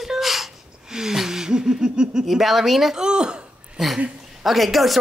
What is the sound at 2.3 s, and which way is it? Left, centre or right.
Speech, centre.